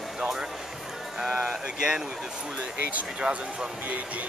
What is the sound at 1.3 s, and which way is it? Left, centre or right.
Speech, right.